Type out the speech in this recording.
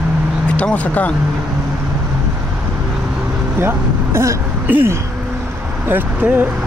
Estamos acá. ¿Ya? Este.